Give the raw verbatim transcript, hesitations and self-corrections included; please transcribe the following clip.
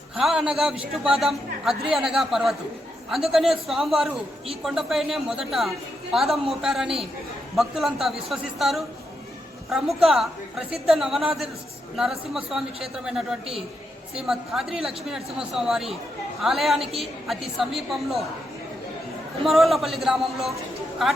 ఖ అనగా విష్ణుపాదం, అద్రి అనగా పర్వతం. అందుకనే స్వామివారు ఈ కొండపైనే మొదట పాదం మోపారని భక్తులంతా విశ్వసిస్తారు. ప్రముఖ ప్రసిద్ధ నవనాథ నరసింహస్వామి క్షేత్రమైనటువంటి శ్రీమద్ ఖాద్రి లక్ష్మీ నరసింహస్వామి వారి ఆలయానికి అతి సమీపంలో కుమ్మరోళ్ళపల్లి గ్రామంలో.